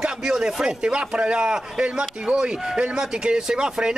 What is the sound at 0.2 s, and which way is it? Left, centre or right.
A man's voice, right.